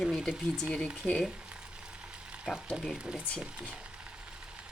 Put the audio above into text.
আমি এটা ভিজিয়ে রেখে কাপটা বের করেছি আর কি।